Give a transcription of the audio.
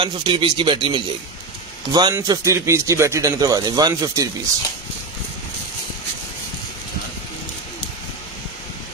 150 rupees की battery मिल जाएगी। 150 rupees की बैटरी डन करवा दें, 150 रुपीज़।